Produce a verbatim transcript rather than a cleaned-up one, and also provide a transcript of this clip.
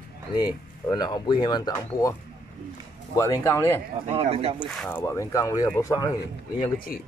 Ni, kalau nak rebus memang tak mampu lah. Buat bengkang boleh kan? Ha, bengkang boleh. Ha, buat bengkang boleh lah. Besar ni. Ni yang kecil.